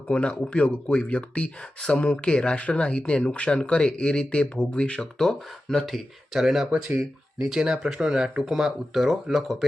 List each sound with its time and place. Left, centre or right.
0.1 s speech: left
4.9 s speech: centre
6.3 s speech: centre
8.4 s speech: centre